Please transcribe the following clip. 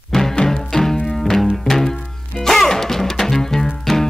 (no speech)